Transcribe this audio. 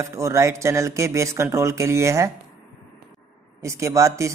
Left और right channel के base control के लिए है। इसके बाद तीसरा।